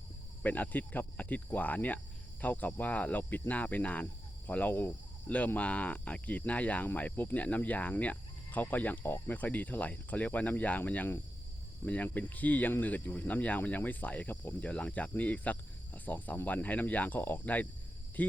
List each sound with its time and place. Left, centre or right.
0.4 s speech: left